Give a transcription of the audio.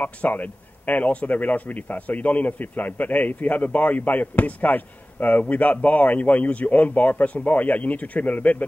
Rock solid, and also they relaunch really fast. So you don't need a Flipline. But hey, if you have a bar, you buy this kite without bar and you want to use your own bar, personal bar, yeah, you need to trim it a little bit. But